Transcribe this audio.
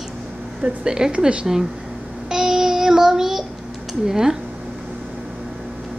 That's the air conditioning. Mommy. Yeah?